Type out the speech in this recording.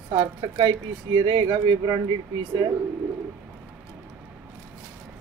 सार्थक का ही पीस ये रहेगा, वे ब्रांडेड पीस है।